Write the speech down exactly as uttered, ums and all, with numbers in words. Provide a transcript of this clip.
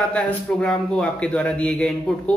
आता है उस प्रोग्राम को, आपके द्वारा दिए गए इनपुट को।